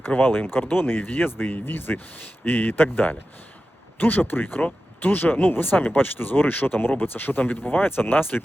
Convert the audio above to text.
Закривали їм кордони, і в'їзди, і візи, і так далі. Дуже прикро, дуже, ну, ви самі бачите згори, що там робиться, що там відбувається, наслідки.